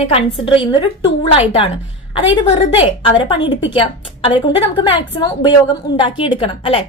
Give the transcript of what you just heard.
Consider ചെയ്യുന്ന ഒരു ടൂളായിട്ടാണ്. അതായത് വെറുതെ അവരെ പണിയെടുപ്പിക്കുക, അവരെ കൊണ്ട് നമുക്ക് മാക്സിമം ഉപയോഗം ഉണ്ടാക്കിയെടുക്കണം അല്ലെ.